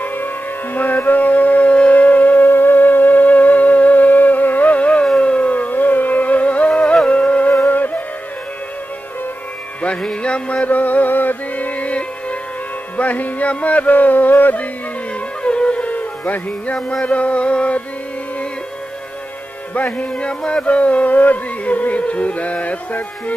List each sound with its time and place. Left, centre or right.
0.0 s music: left
10.0 s music: centre
15.4 s music: centre
19.7 s music: left